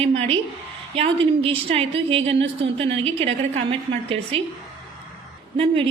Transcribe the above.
ಮಾಡಿ. ಯಾವುದು ನಿಮಗೆ ಇಷ್ಟ ಆಯಿತು, ಹೇಗೆ ಅನ್ನಿಸ್ತು ಅಂತ ನನಗೆ ಕೆಳಗಡೆ ಕಾಮೆಂಟ್ ಮಾಡಿ ತಿಳಿಸಿ. ನನ್ನ ವಿಡಿಯೋ.